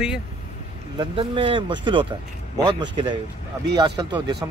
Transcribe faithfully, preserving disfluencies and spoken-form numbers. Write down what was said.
सही है। लंदन में मुश्किल होता है, बहुत मुश्किल है। अभी आजकल तो दिसंबर।